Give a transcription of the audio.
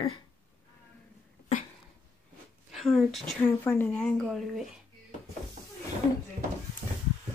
Hard to try and find an angle of it.